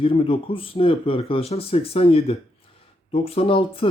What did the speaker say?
29 ne yapıyor arkadaşlar? 87. 96.